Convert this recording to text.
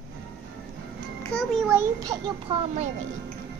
Kirby, why you put your paw on my leg?